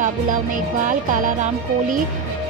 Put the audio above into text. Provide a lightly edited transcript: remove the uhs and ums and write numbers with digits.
Babulal Meghwal, Kalaram Kohli,